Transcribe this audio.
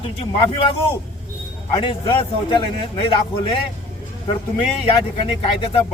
तुमची माफी मागू आणि जर शौचालय नाही दाखवले तर तुम्ही या ठिकाणी कायद्याचा.